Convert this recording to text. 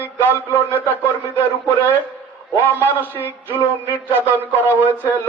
দলগুলোর নেতা কর্মীদের উপরে অমানসিক জুলুম নির্যাতন করা হয়েছে।